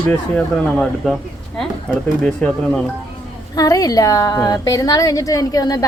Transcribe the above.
വിദേശ യാത്ര എന്നാണ് അടുത്ത വിദേശ യാത്ര എന്നാണ്? അറിയില്ല. പെരുന്നാൾ കഴിഞ്ഞിട്ട് എനിക്ക് തോന്നുന്നു.